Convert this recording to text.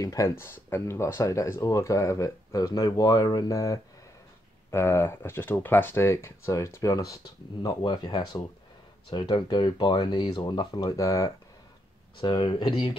Pence, and like I say, that is all I got out of it. There was no wire in there. It's just all plastic. So to be honest, not worth your hassle. So don't go buying these or nothing like that. So in the